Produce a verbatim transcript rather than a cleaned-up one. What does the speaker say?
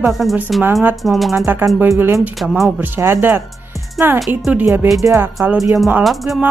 Bahkan bersemangat mau mengantarkan Boy William jika mau bersyahadat. Nah, itu dia beda. Kalau dia mualaf, gue mau.